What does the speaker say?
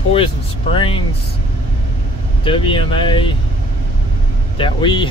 Poison Springs WMA that we